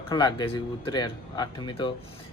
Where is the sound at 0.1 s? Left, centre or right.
Centre.